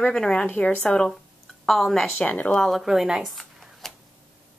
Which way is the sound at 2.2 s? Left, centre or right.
Left.